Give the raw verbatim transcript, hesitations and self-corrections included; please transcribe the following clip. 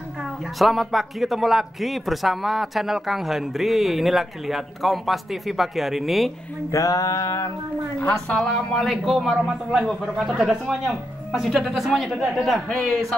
Selamat pagi, ketemu lagi bersama channel Kang Handri. Ini lagi lihat Kompas T V pagi hari ini. Dan assalamualaikum warahmatullahi wabarakatuh. Dadah semuanya. Mas Yuda, dadah semuanya, dadah, dadah. Hei.